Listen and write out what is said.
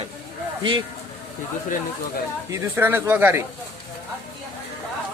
ही? ही दुसऱ्यांनीच वगैरे. ही दुसऱ्यानेच वगारी.